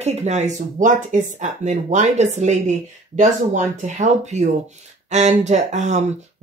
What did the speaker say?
Recognize what is happening, why this lady doesn't want to help you, and